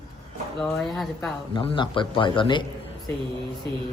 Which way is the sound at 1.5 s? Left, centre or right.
Centre.